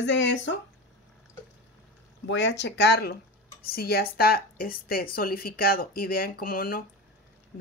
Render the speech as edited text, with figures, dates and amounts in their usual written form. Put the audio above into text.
De eso voy a checarlo si ya está solidificado y vean cómo no.